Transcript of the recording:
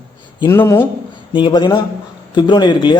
இன்னமும் நீங்கள் பார்த்தீங்கன்னா ஃபிப்ரோனில் இருக்கு இல்லையா,